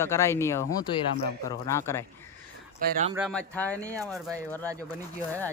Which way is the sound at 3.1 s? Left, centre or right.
Centre.